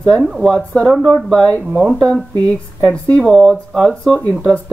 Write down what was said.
Was surrounded by mountain peaks and she was also interested.